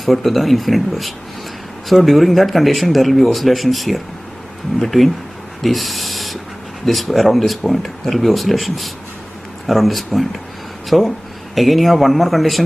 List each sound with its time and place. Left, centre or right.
0.0 s speech: centre
5.6 s a sound: centre
6.9 s a man's voice: centre